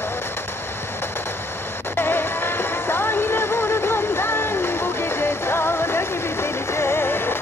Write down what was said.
Sahile vurdum ben bu gece dalga gibi delice.